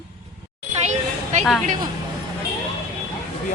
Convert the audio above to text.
ताई, ताई, तिकडे बघ.